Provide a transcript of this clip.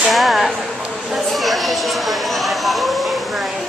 That. That's the is harder than I thought it would be. Right.